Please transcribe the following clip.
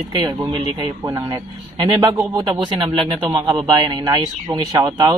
Kayo, bumili kayo po ng net. And then bago ko po tapusin ang vlog na to mga kababayan, ay nais ko pong i-shoutout.